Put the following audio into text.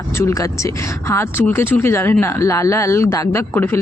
চুলকাচ্ছে, হাত চুলকে চুলকে জানেন না লাল লাল দাগ দাগ করে ফেলে।